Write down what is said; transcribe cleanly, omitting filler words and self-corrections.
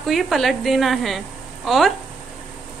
आपको ये पलट देना है और।